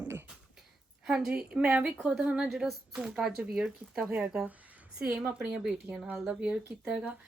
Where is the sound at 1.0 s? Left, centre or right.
Centre.